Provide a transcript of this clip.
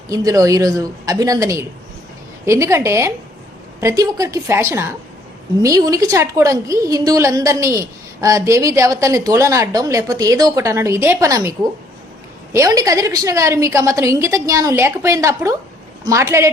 ఇందులో ఈరోజు అభినందనీయులు. ఎందుకంటే ప్రతి ఒక్కరికి ఫ్యాషనా మీ ఉనికి చాటుకోవడానికి హిందువులందరినీ దేవీ దేవతల్ని తోలనాడడం, లేకపోతే ఏదో ఒకటి అనడం, ఇదే పనా మీకు? ఏమండి కదిరి కృష్ణ గారు, మీకు ఆ మాత్రం ఇంగిత జ్ఞానం లేకపోయింది అప్పుడు మాట్లాడే?